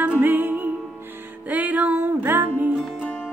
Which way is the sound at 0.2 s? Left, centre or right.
Right.